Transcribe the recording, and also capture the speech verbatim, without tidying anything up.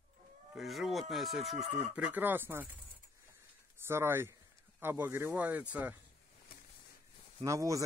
То есть животное себя чувствует прекрасно. Сарай обогревается. Навоза.